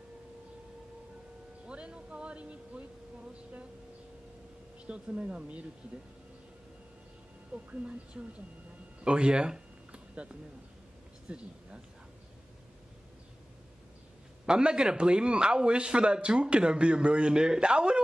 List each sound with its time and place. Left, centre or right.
1.7 s speech: right
4.8 s a man's voice: right
7.5 s a man's voice: right
9.0 s a sound: right
11.2 s speech: right
14.4 s a man's voice: right